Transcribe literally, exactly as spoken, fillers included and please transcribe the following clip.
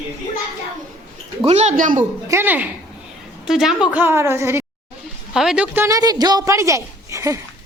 ગુલાબ જાંબુ કે ને? તું જાંબુ ખાવાનો છે. હવે દુખતો નથી? જો પડી જાય.